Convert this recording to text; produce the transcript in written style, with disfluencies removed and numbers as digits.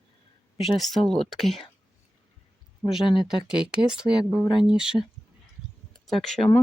Вже солодкий. Вже не такий кислий, як був раніше. Так що.